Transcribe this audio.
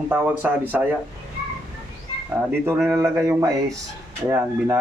Tawag sa Bisaya. Dito nilalagay yung mais. Ayan,